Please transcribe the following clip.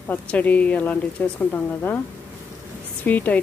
పచ్చడి అలాంటివి చేసుకుంటాం కదా, స్వీట్.